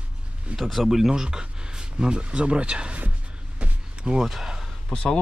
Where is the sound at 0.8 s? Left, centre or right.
Centre.